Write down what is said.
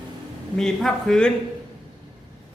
มีผ้าพื้น